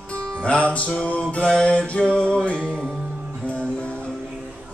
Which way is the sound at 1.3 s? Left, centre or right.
Left.